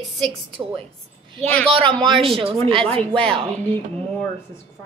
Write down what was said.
6 toys. Yeah. And go to Marshalls as well. We need more subscribers.